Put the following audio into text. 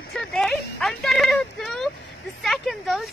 Today I'm gonna do the second dose.